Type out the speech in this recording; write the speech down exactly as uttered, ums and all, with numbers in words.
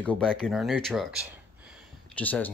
Go back in our new trucks. It just hasn't.